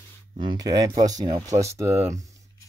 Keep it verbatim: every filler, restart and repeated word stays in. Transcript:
Okay, plus, you know, plus the